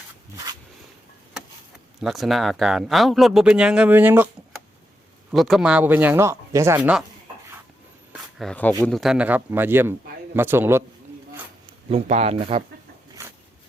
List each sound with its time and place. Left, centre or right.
2.0 s speech: centre
5.3 s speech: centre
8.4 s speech: centre
11.9 s speech: right
13.2 s a sound: centre